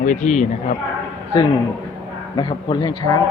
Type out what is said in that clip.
เวทีนะครับ ซึ่ง นะครับคนเลี้ยงช้าง